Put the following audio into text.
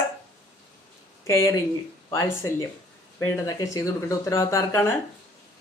Caring, വാത്സല്യം, വേണ്ടതൊക്കെ ചെയ്തു കൊടുക്കേണ്ട ഉത്തരവാദിത്തം ആർക്കാണ്?